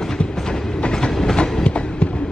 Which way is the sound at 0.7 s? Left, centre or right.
Left.